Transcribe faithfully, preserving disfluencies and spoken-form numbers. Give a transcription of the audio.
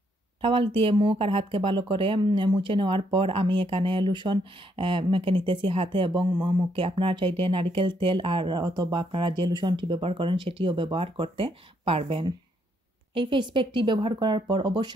Towel দিয়ে মুখ আর হাতকে ভালো করে মুছে নেওয়ার পর আমি এখানে লোশন মেখে নিতেছি হাতে এবং মুখে। আপনারা চাইলে নারিকেল তেল আর অথবা আপনারা যে লোশনটি ব্যবহার করেন সেটিও ব্যবহার করতে পারবেন। এই ফেস প্যাকটি ব্যবহার করার পর অবশ্যই।